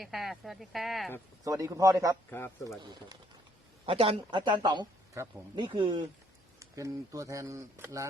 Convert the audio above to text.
ค่ะ สวัสดีค่ะ สวัสดีคุณพ่อด้วยครับ ครับ สวัสดีครับ อาจารย์ต๋อง ครับผม นี่คือ เป็นตัวแทนร้าน